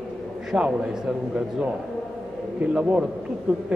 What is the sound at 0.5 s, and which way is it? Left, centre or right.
Speech, centre.